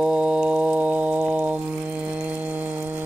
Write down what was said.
(no speech)